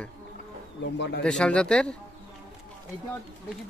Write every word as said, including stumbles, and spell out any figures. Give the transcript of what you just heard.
লম্বা। দেশাল জাতের। এইটা বেশি।